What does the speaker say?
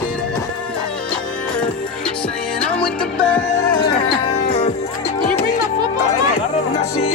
Saying I'm with the band. Did you bring the football?